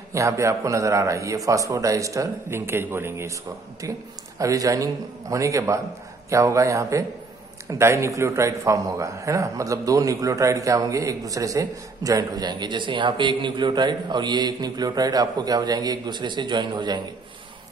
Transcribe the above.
यहाँ पे आपको नजर आ रहा है, ये फॉस्फोडाइस्टर लिंकेज बोलेंगे इसको, ठीक है। अब ये ज्वाइनिंग होने के बाद क्या होगा, यहाँ पे die nucleotide form होगा, है ना, मतलब दो न्यूक्लियोटाइड क्या होंगे, एक दूसरे से ज्वाइंट हो जाएंगे। जैसे यहाँ पे एक न्यूक्लियोटाइड और ये एक न्यूक्लियोटाइड आपको क्या हो जाएंगे, एक दूसरे से ज्वाइन हो जाएंगे।